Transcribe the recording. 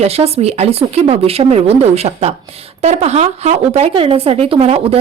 यशस्वी आणि सुखी भविष्य मिळवून देऊ शकता. तर पहा, हा उपाय करण्यासाठी तुम्हाला उद्या